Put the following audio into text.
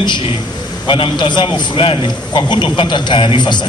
Nchi wana mtazamo fulani kwa kutopata taarifa sahihi.